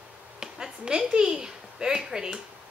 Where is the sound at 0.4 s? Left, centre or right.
Centre.